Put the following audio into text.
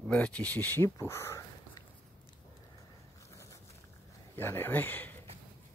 Braci Sisipów. Ya le veis.